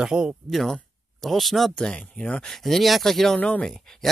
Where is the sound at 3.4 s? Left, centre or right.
Centre.